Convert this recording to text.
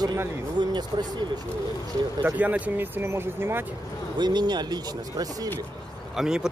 Журналіст. Ну, вы меня спросили, что я хочу. Так я на цьому місці не можу знімати, Вы меня лично спросили? А мені.